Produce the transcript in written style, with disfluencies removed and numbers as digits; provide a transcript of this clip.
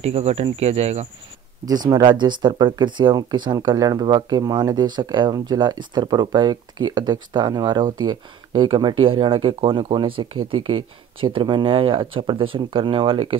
का गठन किया जाएगा, जिसमें राज्य स्तर पर कृषि एवं किसान कल्याण विभाग के महानिदेशक एवं जिला स्तर पर उपायुक्त की अध्यक्षता अनिवार्य होती है। यही कमेटी हरियाणा के कोने कोने से खेती के क्षेत्र में नया या अच्छा प्रदर्शन करने वाले।